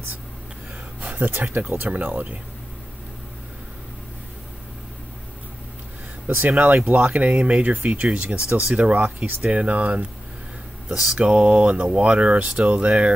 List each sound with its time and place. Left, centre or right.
1.0 s speech: right
6.6 s speech: right
7.0 s speech: right